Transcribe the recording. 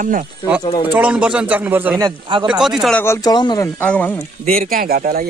चढाउनु पर्छ नि, चाख्नुपर्छ। कति चढाएको अलिक चढाउनु न, आगोमा हाल्नु। धेर कहाँ घाटा लाग्यो।